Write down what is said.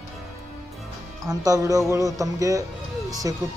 ಅಂಥ ವಿಡಿಯೋಗಳು ತಮಗೆ ಸಿಗುತ್ತೆ.